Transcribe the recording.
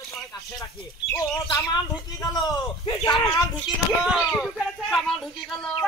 কাছে রাখি। ও জামাল ঢুকে গেল, জামাল ঢুকে গেল, জামাল ঢুকে গেল।